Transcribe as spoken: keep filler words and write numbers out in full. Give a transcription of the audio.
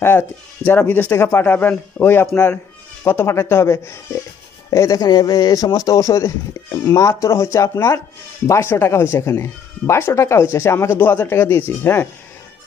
হ্যাঁ, যারা বিদেশ থেকে পাঠাবেন ওই আপনার কত পাঠাতে হবে। এই দেখেন, এই সমস্ত ওষুধ মাত্র হচ্ছে আপনার বাইশশো টাকা হয়েছে, এখানে বাইশশো টাকা হয়েছে। সে আমাকে দু হাজার টাকা দিয়েছে। হ্যাঁ।